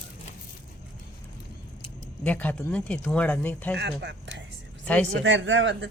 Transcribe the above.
દેખાતું નથી, ધુવાડા નહીં થાય છે. થાય છે. વધારે જવા દે.